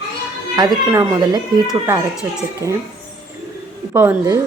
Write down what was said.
அதுக்கு நான் முதல்ல பீட்ரூட்டை அரைச்சி வச்சுருக்கேன். இப்போ வந்து